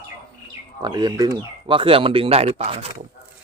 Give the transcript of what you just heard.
ก่อนอื่นดึงว่าเครื่องมันดึงได้หรือเปล่านะครับผม